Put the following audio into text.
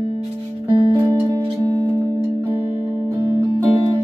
(no speech)